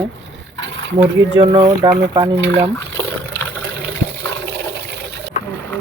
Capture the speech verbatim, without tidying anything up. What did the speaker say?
মুরগির জন্য ড্রামে পানি নিলাম।